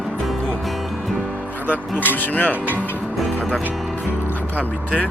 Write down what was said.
그리고 바닥도 보시면 바닥 합판 밑에.